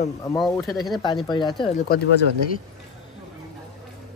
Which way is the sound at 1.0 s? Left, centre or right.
Centre.